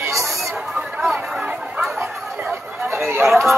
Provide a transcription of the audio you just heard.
अरे यार।